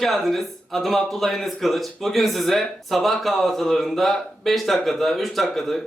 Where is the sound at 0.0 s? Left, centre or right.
Centre.